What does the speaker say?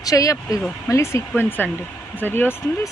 చెయ్య ఇగో మళ్ళీ సీక్వెన్స్ అండి, జరీ వస్తుంది.